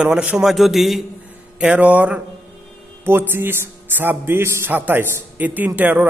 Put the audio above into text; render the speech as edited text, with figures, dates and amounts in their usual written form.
অনেক সময় যদি এরর 25, 26, 27 এই তিনটা এরর।